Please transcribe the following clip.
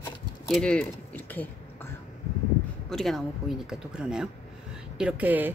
얘를 이렇게 뿌리가 너무 보이니까 또 그러네요. 이렇게.